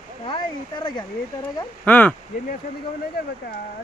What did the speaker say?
አይ ይጠረጋል፣ ይጠረጋል። የሚያስፈልገው ነገር በቃ።